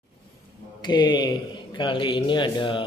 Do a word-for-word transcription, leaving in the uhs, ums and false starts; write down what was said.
Oke, kali ini ada.